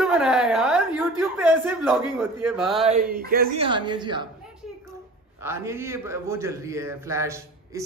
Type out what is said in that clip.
बनाया यार, YouTube पे ऐसे व्लॉगिंग होती है भाई। कैसी है हानिया जी आप? मैं ठीक हूँ। हानिया जी वो जल रही है फ्लैश।